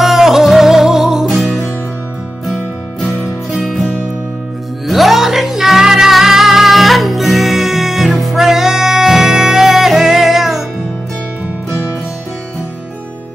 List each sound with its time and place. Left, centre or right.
0.0 s music: centre
3.6 s music: centre